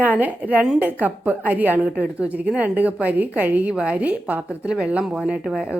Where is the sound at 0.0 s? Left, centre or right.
Right.